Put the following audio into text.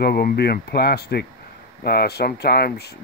Of them being plastic, sometimes.